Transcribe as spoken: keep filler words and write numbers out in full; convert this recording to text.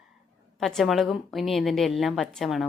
പച്ചമുളകും ഇനി ഇതിന്റെ എല്ലാം പച്ചമണം.